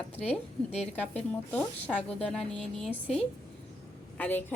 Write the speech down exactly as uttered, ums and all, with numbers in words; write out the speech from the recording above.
পাত্রে দেড় কাপের মতো সাগুদানা নিয়ে নিয়েছি। আর এখানে।